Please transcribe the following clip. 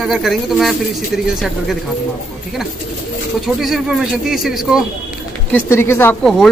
अगर करेंगे तो मैं फिर इसी तरीके से सेट करके दिखा दूंगा आपको, ठीक है ना। तो छोटी सी इन्फॉर्मेशन थी सिर्फ इसको किस तरीके से आपको होल्ड।